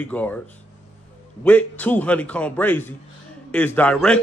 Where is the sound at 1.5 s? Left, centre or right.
Centre.